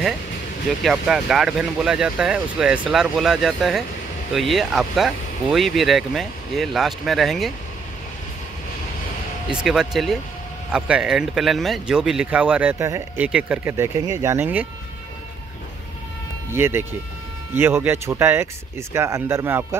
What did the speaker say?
है, जो कि आपका गार्ड वैन बोला जाता है, उसको SLR बोला जाता है। तो ये आपका कोई भी रैक में ये लास्ट में रहेंगे। इसके बाद चलिए आपका एंड प्लेन में जो भी लिखा हुआ रहता है एक एक करके देखेंगे, जानेंगे। ये देखिए, ये हो गया छोटा एक्स, इसका अंदर में आपका।